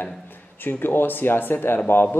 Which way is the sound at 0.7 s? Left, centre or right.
Left.